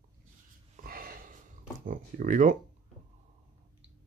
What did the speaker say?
So here we go.